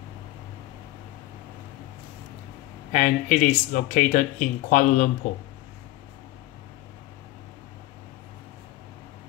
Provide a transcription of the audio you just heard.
And it is located in Kuala Lumpur.